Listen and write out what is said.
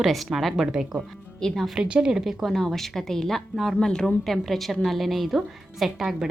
Rest ಮಾಡೋಕ್ಕೆ ಬಿಡಬೇಕು. ಇದನ್ನ ಫ್ರಿಜ್ಜಲ್ಲಿ ಇಡಬೇಕು ಅನ್ನೋ ಅವಶ್ಯಕತೆ ಇಲ್ಲ. ನಾರ್ಮಲ್ ರೂಮ್ ಟೆಂಪ್ರೇಚರ್ನಲ್ಲೇ ಇದು ಸೆಟ್ ಆಗಿಬಿಡುತ್ತೆ.